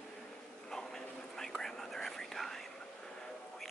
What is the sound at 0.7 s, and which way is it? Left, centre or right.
Whispering, centre.